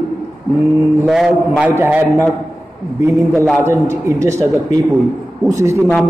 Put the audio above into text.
Law might have not been in the larger interest of the people. उस स्थिति में हम।